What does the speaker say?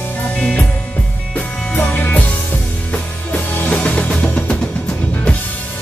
I can wait no more.